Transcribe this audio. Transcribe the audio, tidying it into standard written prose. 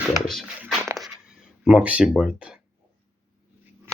Максибайт.